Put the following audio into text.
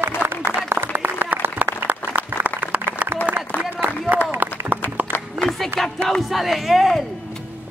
Los muchachos veían. Toda la tierra vio. Dice que a causa de él.